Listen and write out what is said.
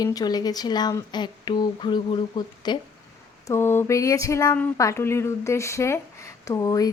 চলে গেছিলাম একটু ঘুরু ঘুরু করতে। তো বেরিয়েছিলাম পাটুলির উদ্দেশ্যে। তো ওই।